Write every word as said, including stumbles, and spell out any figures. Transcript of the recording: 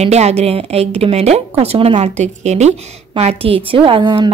വേണ്ടി agri agreement കുറച്ചും കൂടെ നാളത്തേക്ക് വേണ്ടി മാറ്റി വെച്ചു. അതുകൊണ്ട്.